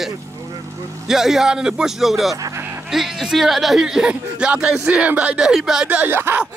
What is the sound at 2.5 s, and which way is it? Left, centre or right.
Music, right.